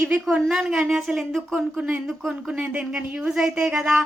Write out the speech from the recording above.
ఇవి కొన్నాను కానీ అసలు ఎందుకు కొనుక్కున్నా, దేనికని యూజ్ అయితే కదా.